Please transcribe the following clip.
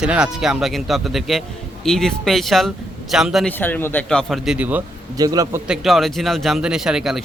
আজকে আমরা কিন্তু আপনাদেরকে ঈদ স্পেশাল জামদানি শাড়ির মধ্যে একটা অফার দিয়ে দিব, যেগুলো প্রত্যেকটা অরিজিনাল জামদানি শাড়ি কালেকশন।